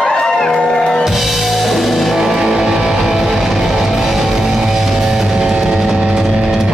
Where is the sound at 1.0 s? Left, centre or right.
Centre.